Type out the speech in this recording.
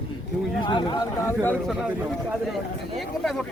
இவங்க ஈஸியாக.